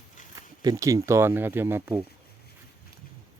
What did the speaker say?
เป็นกิ่งตอนนะครับที่เอามาปลูก